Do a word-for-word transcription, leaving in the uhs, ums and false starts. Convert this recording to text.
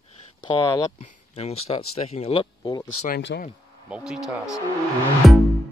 Pile up, and we'll start stacking it up all at the same time. Multitask.